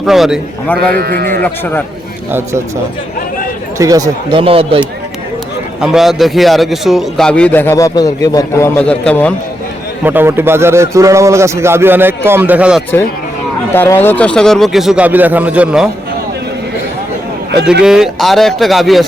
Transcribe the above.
আপনার বাড়ি? আমার বাড়ি ফেনী লক্ষ্যরাট। আচ্ছা আচ্ছা, ঠিক আছে, ধন্যবাদ ভাই। আমরা দেখি আরো কিছু গাভী দেখাবো আপনাদেরকে, বর্তমান বাজার কেমন। মোটামুটি বাজারে তুলনামূলক আজকে গাভী অনেক কম দেখা যাচ্ছে, তার মাঝে চেষ্টা করব কিছু গাভী দেখানোর জন্য। এদিকে আর একটা গাভী আছে।